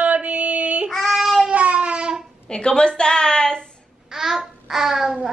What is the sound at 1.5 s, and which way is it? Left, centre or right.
Cat, right.